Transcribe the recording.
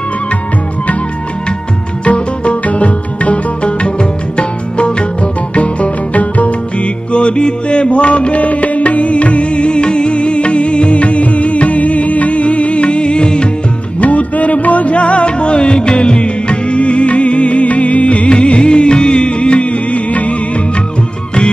কি করিতে ভবে এলি, ভূতের বোঝা বয়ে গেলি। কি।